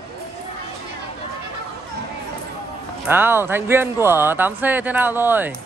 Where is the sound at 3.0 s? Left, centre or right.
Centre.